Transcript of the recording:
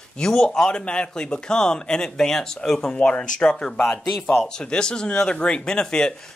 You will automatically become an advanced open water instructor by default. So this is another great benefit.